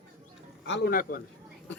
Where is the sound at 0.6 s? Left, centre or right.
Left.